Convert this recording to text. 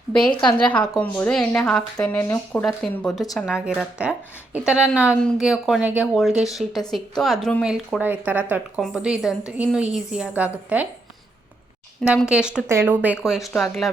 ಬೇಕಂದರೆ ಹಾಕೊಬೋದು, ಎಣ್ಣೆ ಹಾಕ್ತೇನೆ ಕೂಡ ತಿನ್ಬೋದು, ಚೆನ್ನಾಗಿರುತ್ತೆ. ಈ ಥರ ನನಗೆ ಕೊನೆಗೆ ಹೋಳಿಗೆ ಶೀಟ್ ಸಿಕ್ತು. ಅದ್ರ ಮೇಲೆ ಕೂಡ ಈ ಥರ ತಟ್ಕೊಬೋದು. ಇದಂತೂ ಇನ್ನೂ ಈಸಿಯಾಗುತ್ತೆ. ನಮಗೆ ಎಷ್ಟು ತೆಳು ಬೇಕು, ಎಷ್ಟು ಅಗಲ.